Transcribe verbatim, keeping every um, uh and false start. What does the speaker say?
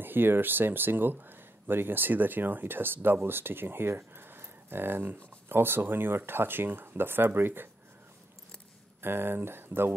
Here same single, but you can see that you know it has double stitching here. And also when you are touching the fabric and the